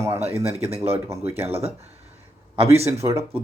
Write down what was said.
ഇന്ന് എനിക്ക് നിങ്ങളുമായിട്ട് പങ്കുവയ്ക്കാനുള്ളത്. അബീസ് ഇൻഫോയുടെ.